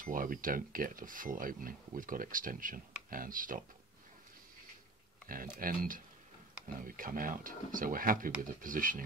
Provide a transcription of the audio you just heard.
Why we don't get a full opening. We've got extension and stop and end, and then we come out. So we're happy with the positioning.